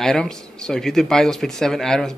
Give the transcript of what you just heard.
items. So if you did buy those 57 items